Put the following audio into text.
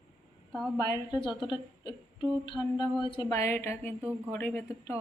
তাও বাইরেটা যতটা একটু ঠান্ডা হয়েছে বাইরেটা, কিন্তু ঘরের ভেতরটা।